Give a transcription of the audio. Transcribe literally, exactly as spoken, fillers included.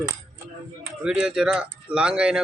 Video జర long అయినా.